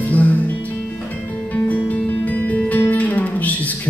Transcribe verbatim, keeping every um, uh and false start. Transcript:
Light. She's